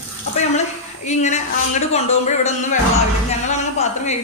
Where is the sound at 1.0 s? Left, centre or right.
Centre.